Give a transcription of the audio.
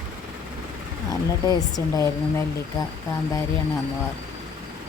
നല്ല ടേസ്റ്റ് ഉണ്ടായിരുന്നു നെല്ലിക്ക. കാന്താരിയാണ് അന്ന്.